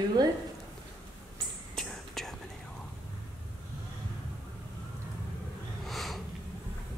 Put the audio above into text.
You live? Germany or.